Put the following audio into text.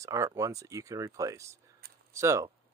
aren't ones that you can replace. So,